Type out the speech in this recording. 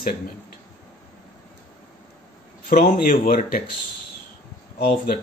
Segment from a vertex of the